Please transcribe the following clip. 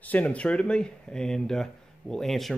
Send them through to me and we'll answer them.